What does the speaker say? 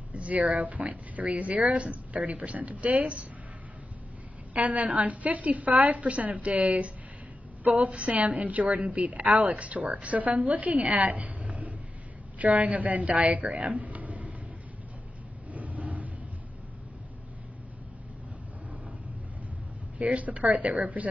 0.30, since 30% of days. And then on 55% of days, both Sam and Jordan beat Alex to work. So if I'm looking at drawing a Venn diagram, here's the part that represents